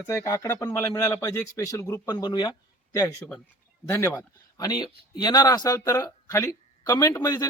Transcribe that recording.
त्याचा एक आकडा पण मला मिळाला पाहिजे, एक स्पेशल ग्रुप पण बनवूया त्या हिशोबाने. धन्यवाद. आणि येणार असाल तर खाली कमेंटमध्ये जरी.